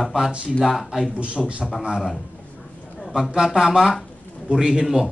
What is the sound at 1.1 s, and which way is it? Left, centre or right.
Speech, right.